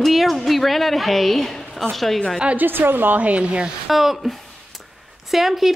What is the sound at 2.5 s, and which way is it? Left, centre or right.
Speech, right.